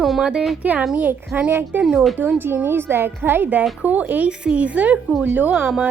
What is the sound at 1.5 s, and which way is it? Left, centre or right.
Speech, right.